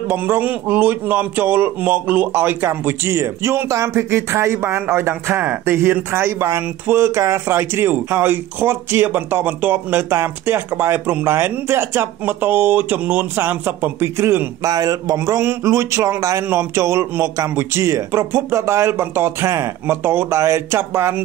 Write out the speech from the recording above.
បំរុងលួចនាំចូលមកលក់ឲ្យកម្ពុជា។ យោងតាមភាគីថៃបានឲ្យដឹងថា ទាហានថៃបានធ្វើការស្រាវជ្រាវហើយឃាត់ជាបន្តបន្ទាប់នៅតាមផ្ទះក្បែរព្រំដែន ទាក់ចាប់ម៉ូតូចំនួន37គ្រឿងដែលបំរុងលួចឆ្លងដែននាំចូលមកកម្ពុជា។ ប្រភពដដែលបន្តថា ម៉ូតូដែលចាប់បាន